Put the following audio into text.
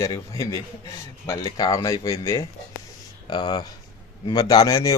జరిగిపోయింది, మళ్ళీ కామన్ అయిపోయింది. మరి దాని మీద నీ